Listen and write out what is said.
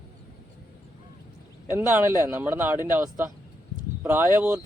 എന്താണല്ലേ നമ്മുടെ നാടിന്റെ അവസ്ഥ? പ്രായപൂർത്തി.